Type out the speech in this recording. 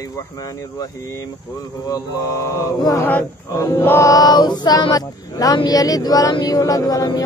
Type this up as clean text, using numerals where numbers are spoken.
الرحمن الرحيم. قل هو الله أحد، الله الصمد، لم يلد ولم يولد ولم.